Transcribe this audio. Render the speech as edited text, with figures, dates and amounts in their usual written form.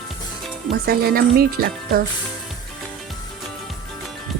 मसाल्यांना मीठ लागतं.